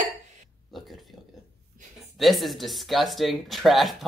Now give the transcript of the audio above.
Look good, feel good. This is disgusting trash.